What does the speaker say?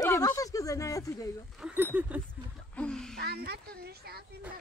راستش که زنایتی دیگه.